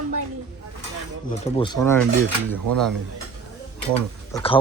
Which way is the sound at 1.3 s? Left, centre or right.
Centre.